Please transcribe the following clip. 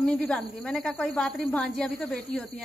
अम्मी भी बन गई। मैंने कहा कोई बात नहीं, भांजियाँ भी तो बेटी होती हैं।